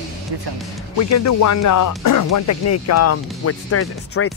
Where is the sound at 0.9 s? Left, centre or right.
Left.